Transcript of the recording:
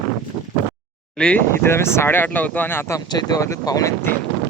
इथे आम्ही 8:30ला होतो आणि आता आमच्या इथे वाजलेत 2:45.